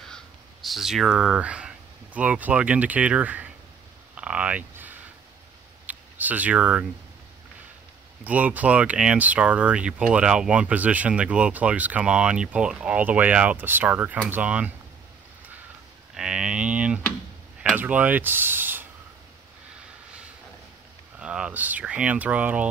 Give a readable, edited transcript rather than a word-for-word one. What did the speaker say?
This is your glow plug indicator. This is your glow plug and starter. You pull it out one position, the glow plugs come on. You pull it all the way out, the starter comes on. And hazard lights. This is your hand throttle.